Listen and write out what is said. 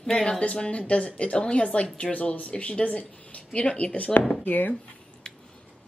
Fair enough, this one doesn't, it only has like drizzles. If you don't eat this one here.